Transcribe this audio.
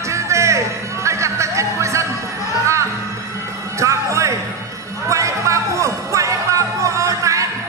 ជឿទេហើយចាត់ទៅគិតមួយសិនអចប់មួយវាយក្បាលពោះវាយក្បាលពោះអូយណែន។